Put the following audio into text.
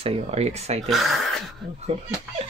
Sa'yo. Are you excited?